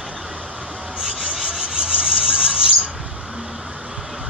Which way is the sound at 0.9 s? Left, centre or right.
Centre.